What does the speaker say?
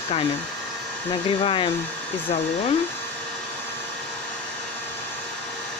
Нагреваем изолон.